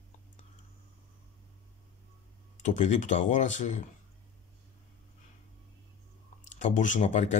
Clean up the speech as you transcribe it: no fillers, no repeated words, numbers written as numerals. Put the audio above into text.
Το παιδί που το αγόρασε θα μπορούσε να πάρει κάτι.